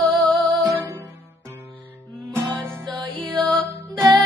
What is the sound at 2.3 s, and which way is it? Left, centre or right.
Music, right.